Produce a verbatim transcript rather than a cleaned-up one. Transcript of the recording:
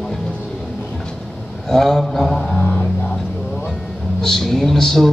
I've known seems so.